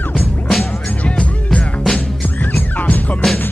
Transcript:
I commence.